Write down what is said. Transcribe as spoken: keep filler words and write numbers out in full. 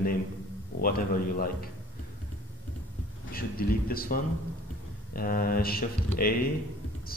Name whatever you like. You should delete this one. Uh, Shift A.